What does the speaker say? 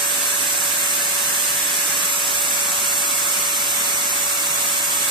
(no speech)